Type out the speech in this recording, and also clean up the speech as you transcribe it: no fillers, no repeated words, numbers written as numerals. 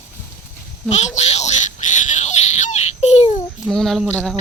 മൂന്നാളും കൂടെ.